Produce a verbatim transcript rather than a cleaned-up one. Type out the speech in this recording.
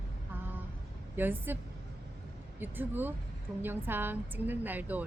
아, 연습 유튜브 동영상 찍는 날도.